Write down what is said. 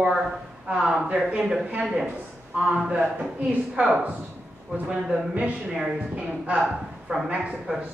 Their independence on the East Coast was when the missionaries came up from Mexico to